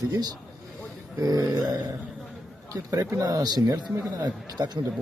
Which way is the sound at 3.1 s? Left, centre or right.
Right.